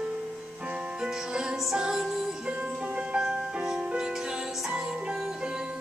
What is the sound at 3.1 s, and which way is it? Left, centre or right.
Music, right.